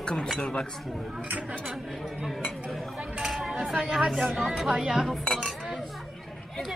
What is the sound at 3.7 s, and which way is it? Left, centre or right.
Speech, centre.